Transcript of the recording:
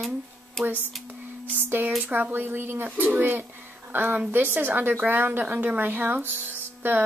With stairs probably leading up to it. This is underground under my house. The